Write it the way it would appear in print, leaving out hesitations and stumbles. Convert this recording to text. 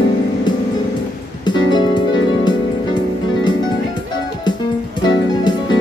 (no speech)